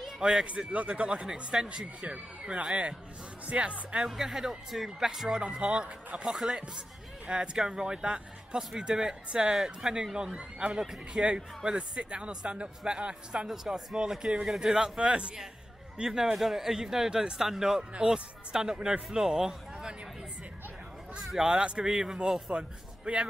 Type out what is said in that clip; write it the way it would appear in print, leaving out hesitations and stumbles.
Oh yeah, because look, they've got like an extension queue coming out here. So yes, we're going to head up to Best Ride on Park, Apocalypse, to go and ride that. Possibly do it, depending on, have a look at the queue, whether sit down or stand up's better. If stand up's got a smaller queue, we're going to do that first. Yeah. You've never done it. You've never done it stand up, No. Or stand up with no floor. I've only ever been sit down. Yeah, that's going to be even more fun. But yeah,